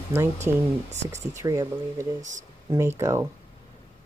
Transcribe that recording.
1963, I believe it is, Mako.